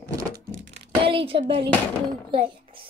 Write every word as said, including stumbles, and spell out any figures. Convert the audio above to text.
Belly to belly suplex.